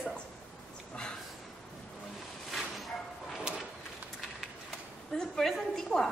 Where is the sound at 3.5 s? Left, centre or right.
Centre.